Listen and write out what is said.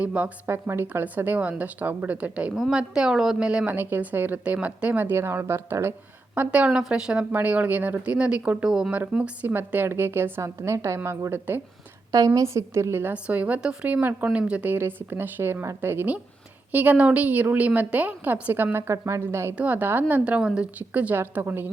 Box pack ಮಾಡಿ ಕಳಿಸೋದೇ ಒಂದಷ್ಟು ಆಗ್ಬಿಡುತ್ತೆ ಟೈಮು. ಮತ್ತು ಅವಳು ಹೋದ್ಮೇಲೆ ಮನೆ ಕೆಲಸ ಇರುತ್ತೆ, ಮತ್ತೆ ಮಧ್ಯಾಹ್ನ ಅವಳು ಬರ್ತಾಳೆ, ಮತ್ತು ಅವಳನ್ನ ಫ್ರೆಶ್ ಅಪ್ ಮಾಡಿ ಅವಳಿಗೆ ಏನಾದ್ರು ತಿನ್ನೋದಕ್ಕೆ ಕೊಟ್ಟು ಹೋಮ್ವರ್ಕ್ ಮುಗಿಸಿ ಮತ್ತೆ ಅಡುಗೆ ಕೆಲಸ ಅಂತಲೇ ಟೈಮ್ ಆಗಿಬಿಡುತ್ತೆ. ಟೈಮೇ ಸಿಗ್ತಿರ್ಲಿಲ್ಲ. ಸೊ ಇವತ್ತು ಫ್ರೀ ಮಾಡ್ಕೊಂಡು ನಿಮ್ಮ ಜೊತೆ ಈ ರೆಸಿಪಿನ ಶೇರ್ ಮಾಡ್ತಾಯಿದ್ದೀನಿ. ಈಗ ನೋಡಿ, ಈರುಳ್ಳಿ ಮತ್ತು ಕ್ಯಾಪ್ಸಿಕಮ್ನ ಕಟ್ ಮಾಡಿದ್ದಾಯಿತು. ಅದಾದ ನಂತರ ಒಂದು ಚಿಕ್ಕ ಜಾರ್ ತೊಗೊಂಡಿದ್ದೀನಿ.